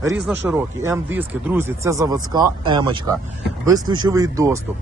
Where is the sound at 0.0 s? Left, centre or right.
Right.